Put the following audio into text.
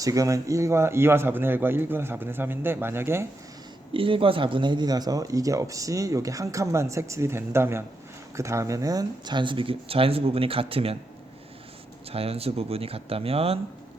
지금은 1과 2와 4분의 1과 1과 4분의 3인데 만약에 1과 4분의 1이라서 이게 없이 여기 한 칸만 색칠이 된다면 그 다음에는 자연수 부분이 같으면, 자연수 부분이 같다면.